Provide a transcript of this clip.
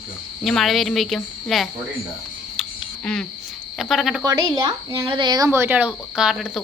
ഇനി മഴ വരുമ്പോഴേക്കും അല്ലേ? അപ്പം ഇറങ്ങട്ടെ, കുടയില്ല. ഞങ്ങൾ വേഗം പോയിട്ട് അവിടെ കാറിന്റെ അടുത്ത്.